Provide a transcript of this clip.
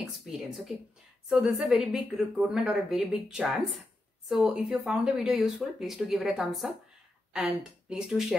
Experience. Okay, so this is a very big recruitment or a very big chance. So if you found the video useful, please do give it a thumbs up and please do share.